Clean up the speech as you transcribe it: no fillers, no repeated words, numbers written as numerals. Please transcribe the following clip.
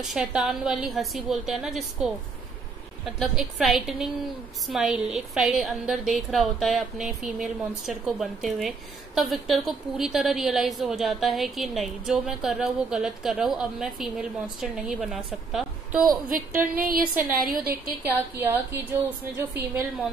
शैतान वाली हंसी बोलते हैं ना जिसको, मतलब एक फ्राइटनिंग स्माइल, एक फ्राइट अंदर देख रहा होता है अपने फीमेल मॉन्स्टर को बनते हुए। तब विक्टर को पूरी तरह रियलाइज हो जाता है कि नहीं, जो मैं कर रहा हूँ वो गलत कर रहा हूँ, अब मैं फीमेल मॉन्स्टर नहीं बना सकता। तो विक्टर ने ये सिनेरियो देख के क्या किया कि जो उसने जो फीमेल